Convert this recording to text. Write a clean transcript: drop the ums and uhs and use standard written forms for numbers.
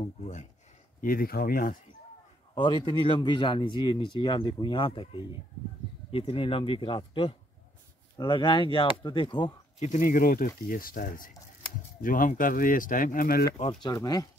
हुआ है, ये दिखाओ यहाँ से, और इतनी लंबी जानी चाहिए नीचे, यहाँ देखो यहाँ तक है ये, इतनी लंबी क्राफ्ट लगाएंगे आप तो देखो कितनी ग्रोथ होती है स्टाइल से जो हम कर रहे हैं इस time ML orchard में।